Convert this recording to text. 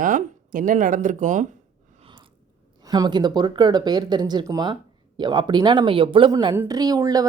என்ன நடந்திருக்கும்? நமக்கு இந்த பொருட்களோட பெயர் தெரிஞ்சிருக்குமா? அப்படின்னா நம்ம எவ்வளவு நன்றி உள்ளவர்.